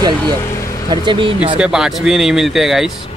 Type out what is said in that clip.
चलती है, खर्चे भी इसके पार्ट्स भी नहीं मिलते गाइस।